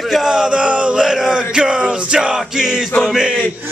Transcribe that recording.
All the little girls jockeys for me.